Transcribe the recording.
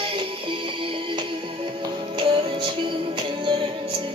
But you can learn to.